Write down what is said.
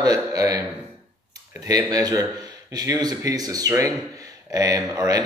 A tape measure. You should use a piece of string or any.